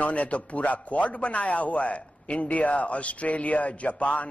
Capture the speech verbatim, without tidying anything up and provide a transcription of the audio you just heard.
उन्होंने तो पूरा क्वाड बनाया हुआ है, इंडिया, ऑस्ट्रेलिया, जापान।